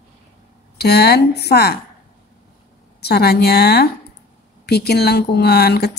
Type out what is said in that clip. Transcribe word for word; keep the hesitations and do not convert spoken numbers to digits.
dan fa. Caranya bikin lengkungan kecil.